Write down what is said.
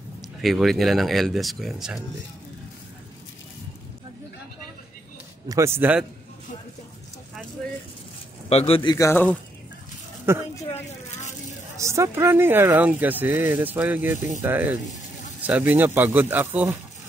Favorite nila ng eldest ko yan, sundae. What's that? Pagod ikaw? Going to run around. Stop running around kasi. That's why you're getting tired. Sabi niya, pagod ako.